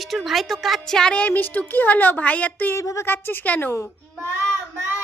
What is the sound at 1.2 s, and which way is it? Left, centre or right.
A child's voice, left.